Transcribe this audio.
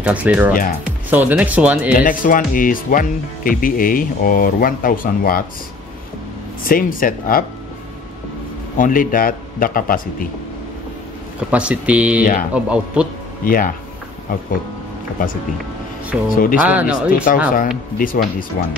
Comes later on. Yeah. So the next one is? The next one is 1 kVA or 1000 watts. Same setup, only that the capacity. Capacity of output? Yeah, output capacity. So this one is 2000, this one is 1.